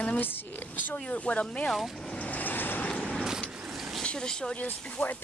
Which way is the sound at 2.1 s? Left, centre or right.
Left.